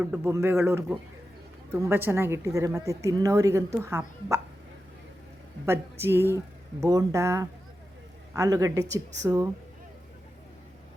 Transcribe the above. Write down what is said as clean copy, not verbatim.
ದೊಡ್ಡ ಬೊಂಬೆಗಳವರೆಗೂ ತುಂಬ ಚೆನ್ನಾಗಿಟ್ಟಿದ್ದಾರೆ. ಮತ್ತು ತಿನ್ನೋರಿಗಂತೂ ಹಬ್ಬ. ಬಜ್ಜಿ, ಬೋಂಡ, ಆಲೂಗಡ್ಡೆ ಚಿಪ್ಸು.